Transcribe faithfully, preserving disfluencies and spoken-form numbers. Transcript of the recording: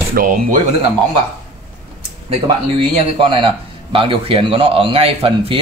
đổ muối và nước làm móng vào. Đây các bạn lưu ý nha, cái con này là bảng điều khiển của nó ở ngay phần phía.